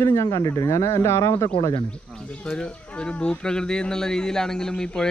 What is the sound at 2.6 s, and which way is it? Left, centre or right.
Speech, left.